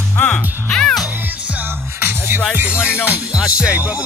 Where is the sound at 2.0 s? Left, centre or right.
Right.